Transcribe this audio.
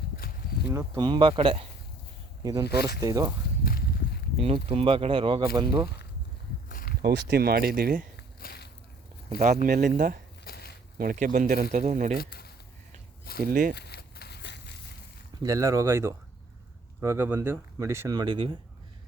ಇನ್ನೂ ತುಂಬ ಕಡೆ ಇದನ್ನು ತೋರಿಸ್ತೆ. ಇದು ಇನ್ನೂ ತುಂಬ ಕಡೆ ರೋಗ ಬಂದು ಔಷಧಿ ಮಾಡಿದ್ದೀವಿ. ಅದಾದಮೇಲಿಂದ ಮೊಳಕೆ ಬಂದಿರೋಂಥದ್ದು ನೋಡಿ. ಇಲ್ಲಿ ಇಲ್ಲೆಲ್ಲ ರೋಗ, ಇದು ರೋಗ ಬಂದು ಮೆಡಿಷನ್ ಮಾಡಿದ್ದೀವಿ.